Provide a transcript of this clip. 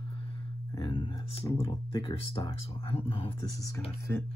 And it's a little thicker stock, so I don't know if this is gonna fit.